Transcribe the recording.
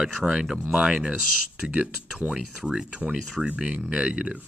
By trying to minus to get to 23, 23 being negative.